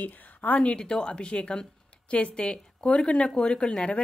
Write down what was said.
ఆ నీటితో అభిషేకం చేస్తే కోరుకున్న కోరికలు నెరవేరు.